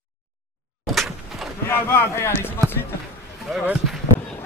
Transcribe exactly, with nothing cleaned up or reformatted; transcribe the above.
Hey, Janik, so geht's weiter. Ja, gut.